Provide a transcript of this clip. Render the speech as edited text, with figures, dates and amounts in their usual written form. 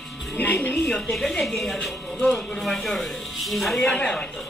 見よってかね、げんやとこどう車来ょる。あれやばいわ。